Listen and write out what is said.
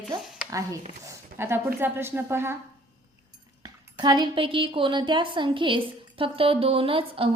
आहे. आता पुढचा प्रश्न पहा. खालीलपैकी कोणत्या संख्येस फक्त दोनच